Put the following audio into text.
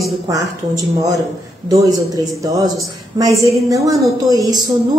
Do quarto onde moram 2 ou 3 idosos, mas ele não anotou isso no